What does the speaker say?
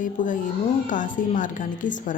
వైపుగా ఏమో కాశీ మార్గానికి స్వరం.